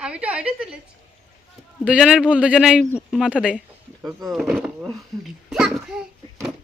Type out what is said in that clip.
আমি টমেটো তুলেছি। দুজনের ভুল, দুজনেই মাথা দে। ঢোকো।